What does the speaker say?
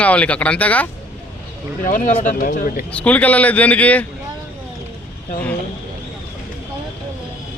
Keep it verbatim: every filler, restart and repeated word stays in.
కావాలి నీకు అక్కడ, అంతేగా? ఎవరిని కలవడానికి వచ్చారు? స్కూల్కి వెళ్ళలేదు దేనికి? ఎవరు?